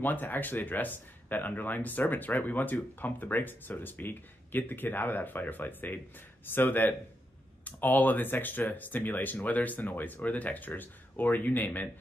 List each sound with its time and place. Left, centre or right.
0.0 s speech: left